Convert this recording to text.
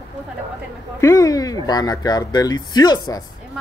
Pupusa le va a hacer mejor. Van a quedar deliciosas.